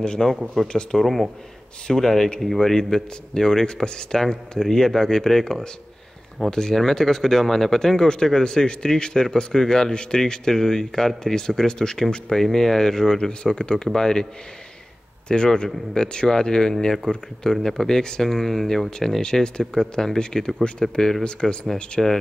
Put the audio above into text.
Nežinau, kokio čia storumo siūlę reikia įvaryt, bet jau reiks pasistengt riebią kaip reikalas. O tas hermetikas, kodėl man nepatinka, už tai, kad jisai ištrykšta ir paskui gali ištrykšt ir į karterį sukrist, užkimšt paėmėją ir, žodžiu, visokie tokie bairiai. Tai žodžiu, bet šiuo atveju niekur kitur nepabėgsim, jau čia neišeis taip, kad ten biškį tik užtepi ir viskas, nes čia.